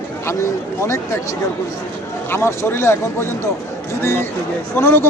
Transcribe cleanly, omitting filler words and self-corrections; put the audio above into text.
আমি অনেক ত্যাগ স্বীকার করেছি। আমার শরীরে এখন পর্যন্ত যদি কোনো রকম।